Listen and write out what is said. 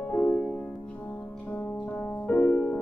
(no speech)